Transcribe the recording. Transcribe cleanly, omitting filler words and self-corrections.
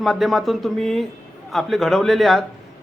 माध्यमातून तुम्ही आपले घडवलेले आहात.